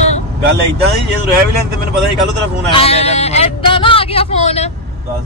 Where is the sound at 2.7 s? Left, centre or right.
Centre.